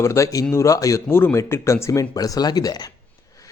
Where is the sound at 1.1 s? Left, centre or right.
Left.